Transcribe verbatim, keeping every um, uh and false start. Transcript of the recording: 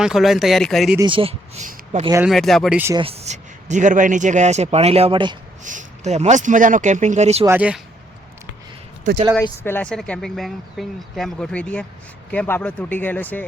ખોલવાની તૈયારી કરી દીધી છે. બાકી હેલ્મેટ ત્યાં પડ્યું છે. જીગરભાઈ નીચે ગયા છે પાણી લેવા માટે. તો મસ્ત મજાનો કેમ્પિંગ કરીશું આજે. તો ચલો ગાઈસ, પહેલાં છે ને કેમ્પિંગ બેમ્પિંગ કેમ્પ ગોઠવી દઈએ. કેમ્પ આપણો તૂટી ગયેલો છે.